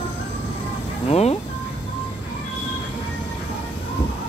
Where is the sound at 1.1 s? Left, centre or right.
Left.